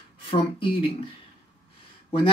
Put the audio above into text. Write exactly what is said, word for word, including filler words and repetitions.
from eating. When that